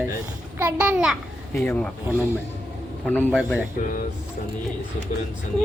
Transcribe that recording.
Kadala. Iya, ma, phone me. Phone bye bye. Shukra, Shani, Shukra and Shani.